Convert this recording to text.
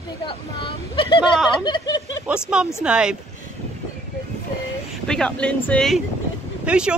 Big up Mum. Mum? What's Mum's name? Lindsay. Big up Lindsay. Who's your